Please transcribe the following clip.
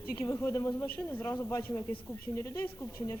Тільки виходимо з машини, зразу бачимо якесь скупчення людей, скупчення.